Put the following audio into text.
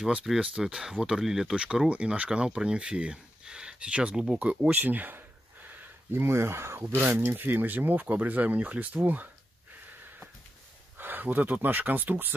Вас приветствует waterlily.ru и наш канал про нимфеи. Сейчас глубокая осень, и мы убираем нимфеи на зимовку, обрезаем у них листву. Вот эта вот наша конструкция.